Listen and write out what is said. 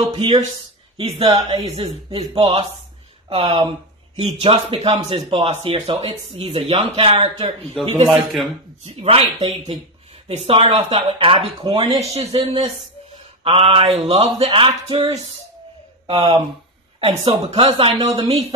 Pierce. He's his boss. He just becomes his boss here, so he's a young character. He doesn't like him. Right. They start off that way. Abbie Cornish is in this. I love the actors. And so because I know the mythos,